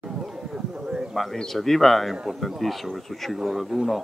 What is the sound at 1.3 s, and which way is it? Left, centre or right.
Speech, centre.